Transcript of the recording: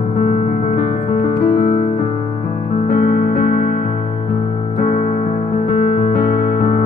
(no speech)